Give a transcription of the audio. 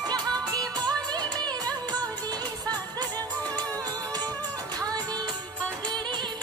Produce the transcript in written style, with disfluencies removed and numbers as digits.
यहाँ की बोली में रंगोली सात रंग, धानी पगड़ी।